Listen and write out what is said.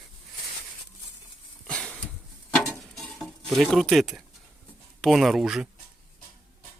Прикрутити по наружі.